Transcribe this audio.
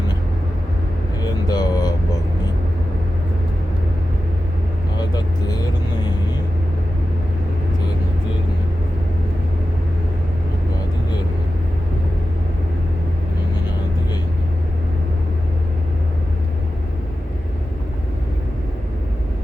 എന്താ ഭംഗി. അതാ തീർന്ന് തീർന്ന് തീർന്ന്. അപ്പൊ അത് തീർന്നു. അങ്ങനെ അത് കഴിഞ്ഞു.